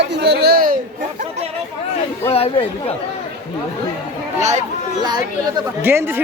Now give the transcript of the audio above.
গেঞ্জি।